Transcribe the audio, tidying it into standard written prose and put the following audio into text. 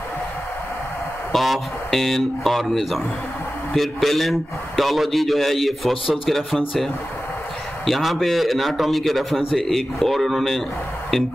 Of an organism. फिर palaeontology जो है ये फॉसिल्स के रेफरेंस है। यहाँ पे एनाटॉमी के रेफरेंस से एक और उन्होंने।